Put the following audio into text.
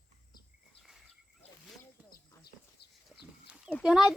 ते नाही.